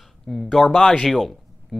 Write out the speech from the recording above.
Garbaggio.